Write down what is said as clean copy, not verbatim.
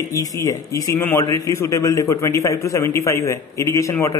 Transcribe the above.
EC है, EC में moderately suitable देखो 25 to 75 है इरिगेशन वाटर।